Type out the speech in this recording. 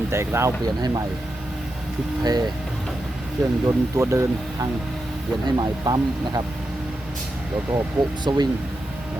แตกร้าวเปลี่ยนให้ใหม่ ชุดเพ เครื่องยนต์ตัวเดินพังเปลี่ยนให้ใหม่ปั๊มนะครับ แล้วก็โป๊ะสวิงนะ